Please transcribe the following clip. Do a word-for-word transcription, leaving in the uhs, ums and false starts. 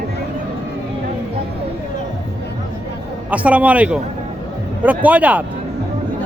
আসসালামু আলাইকুম। ওটা কয় দাঁত?